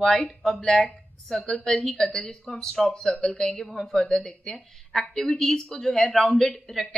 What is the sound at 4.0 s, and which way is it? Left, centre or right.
A woman's voice, centre.